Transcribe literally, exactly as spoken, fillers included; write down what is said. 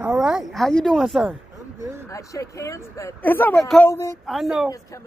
All right. How you doing, sir? I'm good. I'd shake hands, but it's all right. COVID. I know.